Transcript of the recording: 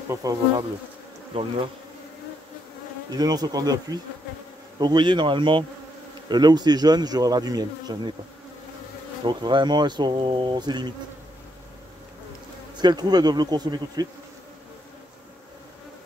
Pas favorable dans le nord. Ils annoncent encore de la pluie. Donc vous voyez, normalement, là où c'est jaune, je devrais avoir du miel. J'en ai pas. Donc vraiment, elles sont... C'est limite. Ce qu'elles trouvent, elles doivent le consommer tout de suite.